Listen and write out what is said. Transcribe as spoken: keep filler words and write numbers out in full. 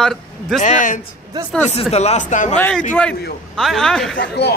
This And this, this is the last time I speak Wait, wait. to you. I, I,